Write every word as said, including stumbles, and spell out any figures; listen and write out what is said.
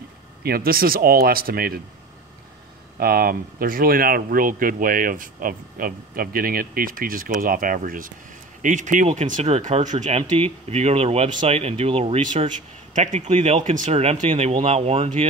You know, this is all estimated. Um, there's really not a real good way of, of, of, of getting it. H P just goes off averages. H P will consider a cartridge empty. If you go to their website and do a little research, technically they'll consider it empty and they will not warranty it.